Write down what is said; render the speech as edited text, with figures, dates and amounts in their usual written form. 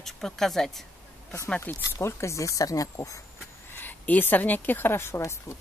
Хочу показать. Посмотрите, сколько здесь сорняков. И сорняки хорошо растут.